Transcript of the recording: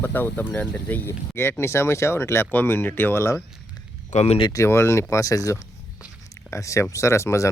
બતાવું તમને, અંદર જઈએ. ગેટની સામે છે આવો ને એટલે આ કોમ્યુનિટી હોલ આવે. કોમ્યુનિટી હોલની પાસે જો આ સેમ સરસ મજાનું.